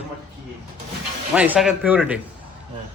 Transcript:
माझी सगळ्यात फेवरेट आहे.